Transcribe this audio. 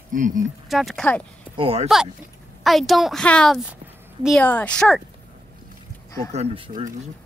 Which I have to cut. Oh, I see. But I don't have the shirt. What kind of shirt is it?